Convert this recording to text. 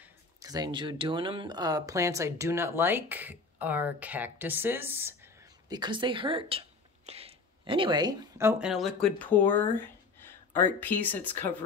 because I enjoy doing them. Plants I do not like are cactuses because they hurt. Anyway, oh, and a liquid pour art piece that's covered.